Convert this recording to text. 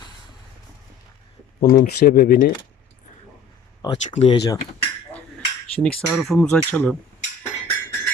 Bunun sebebini açıklayacağım. Şimdi sunroofumuzu açalım.